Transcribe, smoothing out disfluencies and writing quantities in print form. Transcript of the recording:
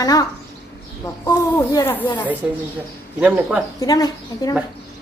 เนาะ บอก โอ้ เฮียละ เฮียละ ใส่ ใส่ ใส่ ใส่ กินน้ำหน่อยกว่า กินน้ำหน่อย กินน้ำ มา